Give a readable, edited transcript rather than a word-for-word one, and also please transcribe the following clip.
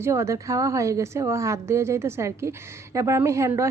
যে ওদের খাওয়া হয়ে গেছে, ও হাত দিয়ে যাইতেছে আর কি। এবার আমি হ্যান্ড ওয়াশ।